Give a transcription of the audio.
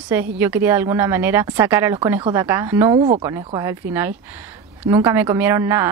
Yo quería de alguna manera sacar a los conejos de acá. No hubo conejos al final. Nunca me comieron nada.